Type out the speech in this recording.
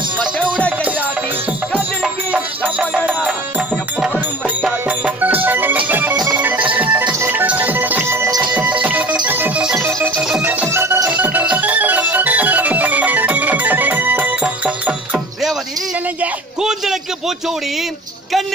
மற்றவுட கைராசி காத்திருக்கு எப்ப வரும் வைகாசி. ரேவதி, கூந்தலுக்கு பூச்சூடி கண்.